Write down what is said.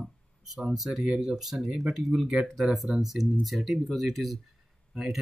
So answer here is option A, but you will get the reference in NCERT because it